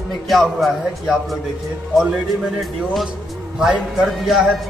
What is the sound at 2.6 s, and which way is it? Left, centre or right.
Speech, centre.